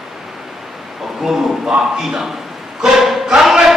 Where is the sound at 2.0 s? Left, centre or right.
Centre.